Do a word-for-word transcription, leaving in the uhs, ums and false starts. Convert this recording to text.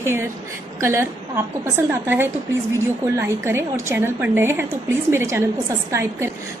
Hair colour आपको पसंद आता है तो प्लीज़ वीडियो को लाइक करें और चैनल पर नए हैं तो प्लीज़ मेरे चैनल को सब्सक्राइब करें।